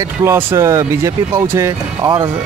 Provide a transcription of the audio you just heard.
8+ BJP ପାଉଛେ, ଆର୍।